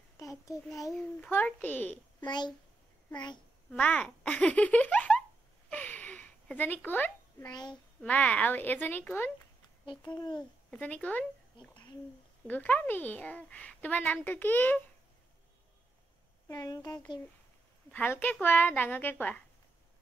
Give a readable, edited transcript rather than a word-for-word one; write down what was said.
39. 40. My. My. মা। এজনী কোন? মাই। মা। আৰু এজনী কোন? এজনী। এজনী কোন? গোসানী। তোমাৰ নামটো কি? নন্দা দেৱী। ভালকে কোৱা, ডাঙৰকে কোৱা।